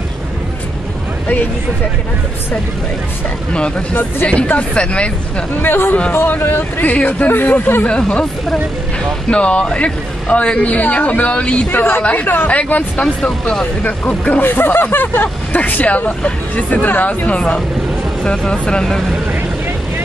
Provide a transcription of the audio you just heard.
A Jeníkov, jak je na tom sedmejce. No, takže No, Jeníkov sedmejce. Milan Pono, Ty jo, ten Milan, ten byl ostrý. No, jak, ale jak mě ho bylo líto, ale a jak on se tam stoupil a tak koukal, tak šel, že si to dá znova. To je to srandovní.